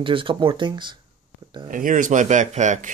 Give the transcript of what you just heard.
There's a couple more things. And here is my backpack.